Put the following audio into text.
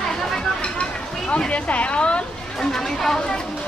អូនវាសែអូន។